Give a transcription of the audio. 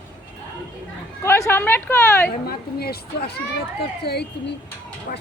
কই সম্রাট কই? মা তুমি এসছো, আশীর্বাদ করছো, এই তুমি।